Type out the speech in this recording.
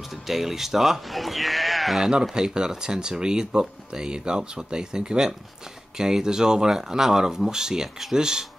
The Daily Star. Oh yeah! Not a paper that I tend to read, but there you go. That's what they think of it. Okay, there's over an hour of must-see extras.